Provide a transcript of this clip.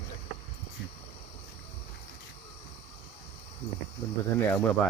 มันบ่ทันได้เอาเมือบ้าน